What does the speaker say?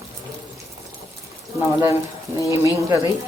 നമ്മുടെ നെയ്മീൻ കറി.